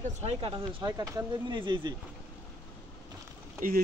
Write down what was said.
ছয় কাঠ আছে, ছয় কাঠ কান এই যে এই যে। এই যে।